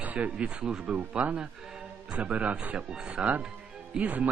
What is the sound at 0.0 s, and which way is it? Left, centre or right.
Speech, right.